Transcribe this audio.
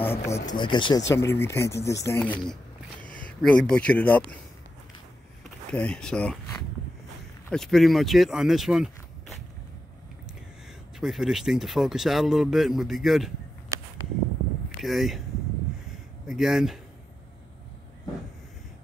But like I said, somebody repainted this thing and really butchered it up. Okay, so that's pretty much it on this one. Let's wait for this thing to focus out a little bit and we'll be good. Okay, again,